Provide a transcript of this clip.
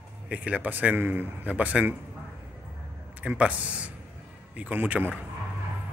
Es que la pasen en paz y con mucho amor.